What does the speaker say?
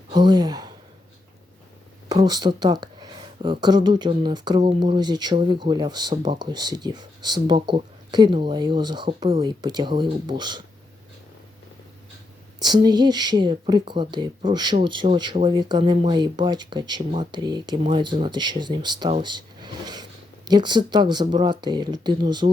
Але просто так крадуть, он в Кривому Розі чоловік гуляв з собакою, сидів. Собаку кинула, його захопили і потягли у бус. Це найгірші приклади, про що у цього чоловіка немає батька чи матері, які мають знати, що з ним сталося. Як це так забрати людину з